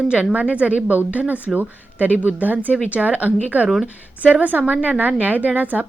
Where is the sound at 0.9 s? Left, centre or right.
Right.